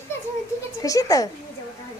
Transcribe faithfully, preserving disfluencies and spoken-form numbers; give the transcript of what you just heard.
খুশি তো?